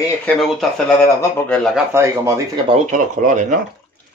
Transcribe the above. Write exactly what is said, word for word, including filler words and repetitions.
Es que me gusta hacerla de las dos porque en la casa y como dice que para gusto los colores, ¿no?